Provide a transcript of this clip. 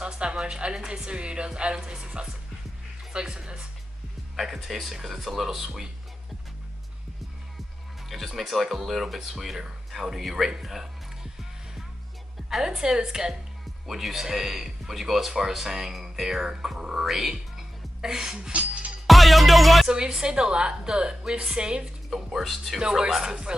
Sauce that much. I didn't taste the Doritos. I didn't taste the Frosted Flakes in this. I could taste it because it's a little sweet. It just makes it like a little bit sweeter. How do you rate that? I would say it was good. Would you go as far as saying they're great? I am the one. So we've saved a lot. We've saved the worst two for last.